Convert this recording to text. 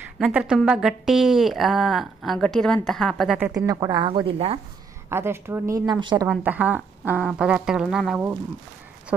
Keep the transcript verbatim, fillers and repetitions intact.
ನಂತರ ತುಂಬ ಗಟ್ಟಿ ಗಟ್ಟಿರುವಂತಹ ಪದಾರ್ಥ ತಿನ್ನೋ ಕೂಡ ಆಗೋದಿಲ್ಲ. ಆದಷ್ಟು ನೀರಿನಂಶ ಇರುವಂತಹ ಪದಾರ್ಥಗಳನ್ನು ನಾವು.